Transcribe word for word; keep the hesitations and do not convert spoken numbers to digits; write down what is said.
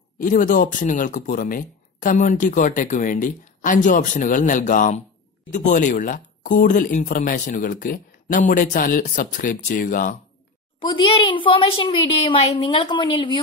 ഇരുപത് ഓപ്ഷനുകൾക്ക് പുറമെ കമ്മ്യൂണിറ്റി കോട്ടയ്ക്ക് വേണ്ടി അഞ്ച് ഓപ്ഷനുകൾ നൽകാം. ഇതുപോലെയുള്ള കൂടുതൽ ഇൻഫർമേഷനുകൾക്ക് നമ്മുടെ ചാനൽ സബ്സ്ക്രൈബ് ചെയ്യുക. പുതിയൊരു ഇൻഫോർമേഷൻ വീഡിയോയുമായി നിങ്ങൾക്ക് മുന്നിൽ.